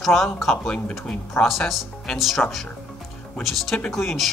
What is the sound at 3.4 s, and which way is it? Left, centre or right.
Speech, centre.